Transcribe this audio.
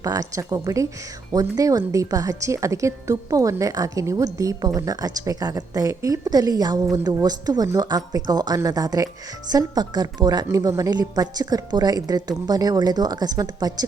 ಹಚ್ಚಕ್ಕೆ ಹೋಗ್ಬಿಡಿ. ಒಂದೇ ಒಂದು ದೀಪ ಹಚ್ಚಿ ಅದಕ್ಕೆ ತುಪ್ಪವನ್ನೇ ಹಾಕಿ ನೀವು ದೀಪವನ್ನು ಹಚ್ಚಬೇಕಾಗತ್ತೆ. ದೀಪದಲ್ಲಿ ಯಾವ ಒಂದು ವಸ್ತುವನ್ನು ಹಾಕಬೇಕೋ ಅನ್ನೋದಾದರೆ ಸ್ವಲ್ಪ ಕರ್ಪೂರ, ನಿಮ್ಮ ಮನೇಲಿ ಪಚ್ಚ ಕರ್ಪೂರ ಇದ್ದರೆ ತುಂಬಾ ಒಳ್ಳೆಯದು. ಅಕಸ್ಮಾತ್ ಪಚ್ಚ